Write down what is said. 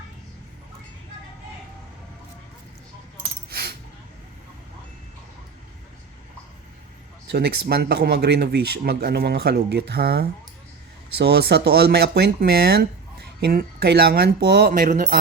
So next month pa ko mag-renovation, mag ano mga kalugit ha. So sa to all my appointment, kailangan po mayroon.